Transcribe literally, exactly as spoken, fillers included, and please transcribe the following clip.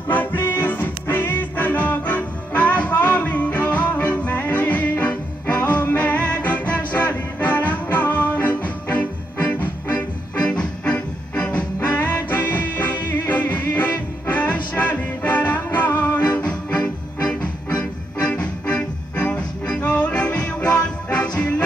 But please, please tell her goodbye for me. Oh, Maggie, oh, Maggie, tell Shirley that I'm gone. Oh, Maggie, tell Shirley that I'm gone. Oh, she told me once that she